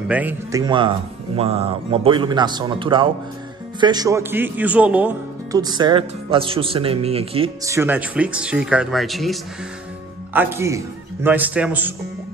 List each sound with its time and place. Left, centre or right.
0.1 s a man's voice: centre